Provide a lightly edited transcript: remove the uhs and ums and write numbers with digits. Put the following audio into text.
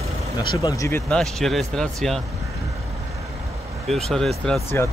Na szybach 19 rejestracja. Pierwsza rejestracja.